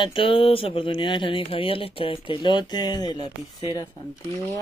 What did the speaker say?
A todos, oportunidades Leonel Javier les trae este lote de lapiceras antiguas.